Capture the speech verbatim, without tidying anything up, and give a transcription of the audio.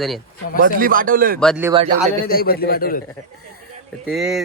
बदली पाठवलं. बदली पाठवले. बदली पाठवलं. ते.